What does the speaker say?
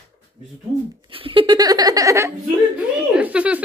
Wieso du? Wieso denn du?